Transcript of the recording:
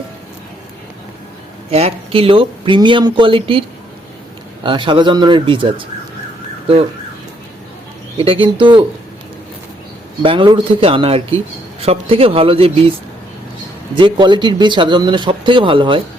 1 kilo premium কোয়ালিটির সাদা চন্দনের বীজ আছে। তো এটা কিন্তু ব্যাঙ্গালোর থেকে আনা আর কি। সব থেকে ভালো যে বীজ, যে কোয়ালিটির বীজ সাদা চন্দনের সব থেকে ভালো হয়।